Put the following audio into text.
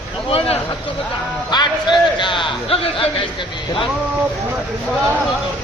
850.